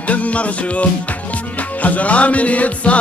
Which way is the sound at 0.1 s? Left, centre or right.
Left.